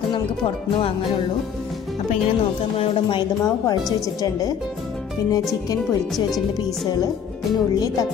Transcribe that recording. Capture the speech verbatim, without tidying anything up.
നമുക്ക് പുറത്തുനിന്ന് വാങ്ങാനുള്ളൂ. അപ്പോൾ ഇങ്ങനെ നോക്കാം, നമ്മളിവിടെ മൈദമാവ് കുഴച്ച് വെച്ചിട്ടുണ്ട്. പിന്നെ ചിക്കൻ പൊരിച്ച് വെച്ചിട്ടുണ്ട് പീസുകൾ. പിന്നെ ഉള്ളി, തക്കാളി.